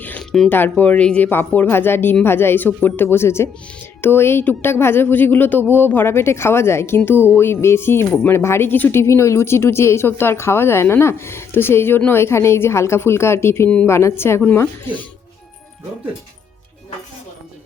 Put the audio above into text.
তারপর এই যে পাঁপড় ভাজা, ডিম ভাজা এইসব করতে বসেছে। তো এই টুকটাক ভাজাভুজিগুলো তবুও ভরা পেটে খাওয়া যায়, কিন্তু ওই বেশি মানে ভারী কিছু টিফিন, ওই লুচি টুচি এইসব তো আর খাওয়া যায় না না। তো সেই জন্য এখানে এই যে হালকা ফুলকা টিফিন বানাচ্ছে এখন মা।